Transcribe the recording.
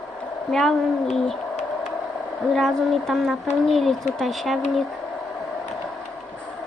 Miałem i od razu mi tam napełnili tutaj siewnik.